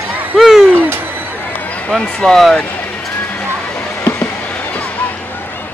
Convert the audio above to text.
Woo! Fun slide.